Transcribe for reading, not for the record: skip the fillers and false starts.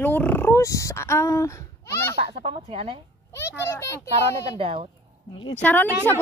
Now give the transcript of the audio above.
Lurus. Aman Pak, sapa mau jenengane? Sarone Tendaut. Sarone iki sapa?